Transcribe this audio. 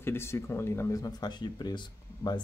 Eles ficam ali na mesma faixa de preço, basicamente.